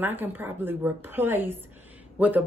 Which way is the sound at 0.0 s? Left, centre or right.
Centre.